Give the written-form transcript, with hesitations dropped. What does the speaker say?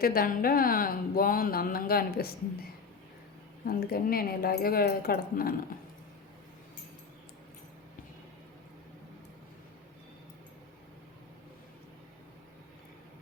దండ బాగుంది, అందంగా అనిపిస్తుంది. అందుకని నేను ఇలాగే కడుతున్నాను.